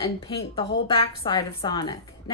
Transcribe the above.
And paint the whole backside of Sonic.